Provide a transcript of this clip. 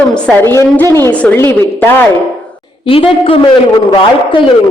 சரியென்று நீ சொல்லிவிட்டால் இதற்கு மேல் உன் வாழ்க்கையில்.